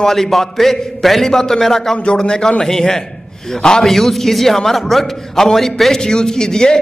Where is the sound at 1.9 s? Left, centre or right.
Left; by 6.0 s centre.